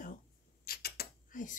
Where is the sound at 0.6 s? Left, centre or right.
Left.